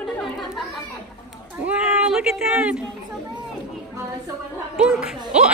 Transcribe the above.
Wow, look at that. Boonk. Oh,